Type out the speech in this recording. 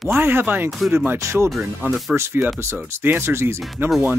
Why have I included my children on the first few episodes? The answer is easy. Number one,